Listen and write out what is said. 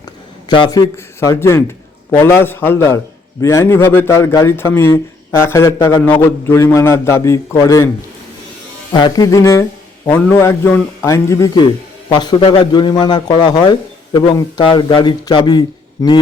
Traffic sergeant পলাশ হালদার বেআইনিভাবে তার গাড়ি থামিয়ে 1000 টাকা নগদ জরিমানার দাবি করেন। একই দিনে অন্য একজন আইনজীবীকে 500 টাকা জরিমানা করা হয় এবং তার গাড়ির চাবি নিয়ে।